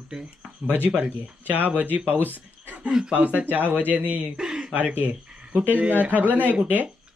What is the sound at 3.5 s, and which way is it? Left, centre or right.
Speech, right.